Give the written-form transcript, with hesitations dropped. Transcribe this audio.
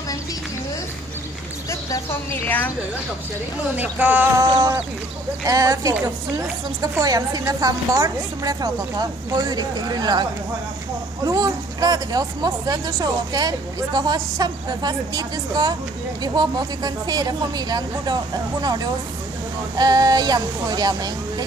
Tinghus støtter familien Monica Fridtjofsen, som skal få hjem sine fem barn som ble fratatt på uriktig grunnlag. Nå gleder vi oss masse til å se dere. Vi skal ha kjempefest dit vi skal. Vi håper at vi kan feire familien Bernardios gjenforening.